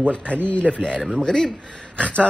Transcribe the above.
قليله في العالم. المغرب اختار.